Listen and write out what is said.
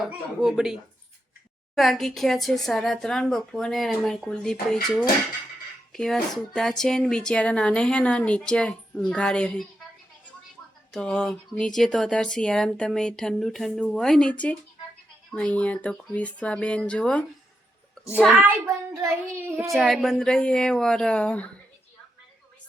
ગોબડી. વાગી ગયા છે 3:30 બપોરને અને અમારા કુલદીપભાઈ જુઓ કેવા સૂતા છે ને બિચારા નાને હે ને નીચે ઊંઘાડે હે. તો નીચે તો અત્યારે શિયાળામાં તમે ઠંડુ ઠંડુ હોય નીચે. અહીંયા તો વિશ્વાબેન જુઓ. चाय बन रही है। चाय बन रही है और।